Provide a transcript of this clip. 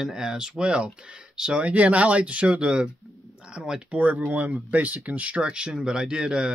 As well. So again, I like to show I don't like to bore everyone with basic construction, but I did.